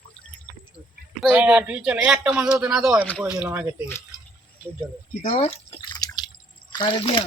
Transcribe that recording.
তুই চল, একটা মাছ যাতে না দেওয়া আমি করে দিলাম আগে থেকে, বুঝছো? কি তাহলে? কারে দিয়া?